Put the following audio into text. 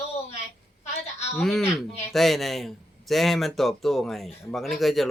โต้ไงเขาจะเอาให้หนักไง ใช่ไงจะให้มันตอบโต้ไงบางนี่ก็จะ